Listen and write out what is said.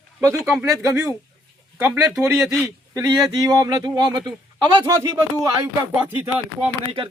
બધું કમ્પ્લીટ ગમ્યું. કમ્પ્લીટ થોડી હતી, પેલી એ હતી, ઓમ નતું, ઓમ હતું. હવે થોથી બધું આવ્યું કે ગોથી થન કોમ નહીં કરતી.